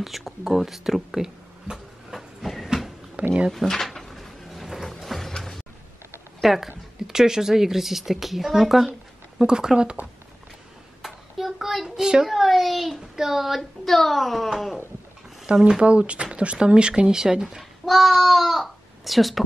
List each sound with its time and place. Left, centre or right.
0.0 s speech: centre
2.1 s train: centre
3.2 s drawer open or close: right
3.5 s drawer open or close: centre
4.8 s a sound: centre
6.4 s speech: centre
9.4 s speech: centre
11.0 s child singing: centre
12.0 s speech: centre
12.3 s speech: centre
13.1 s child singing: centre
13.6 s speech: centre
15.4 s speech: right
17.8 s a child's voice: centre